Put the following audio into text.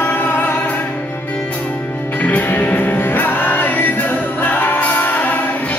Behind the light.